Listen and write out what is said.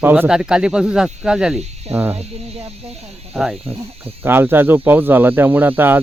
पाऊस. सुरुवात आता कालपासून काल झाली. हां. हाय. कालचा जो पाऊस झाला त्यामुळे आता आज.